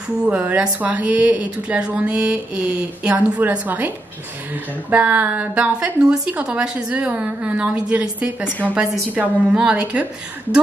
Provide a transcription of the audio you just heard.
Coup la soirée et toute la journée et à nouveau la soirée. Ben en fait, nous aussi, quand on va chez eux, on a envie d'y rester parce qu'on passe des super bons moments avec eux.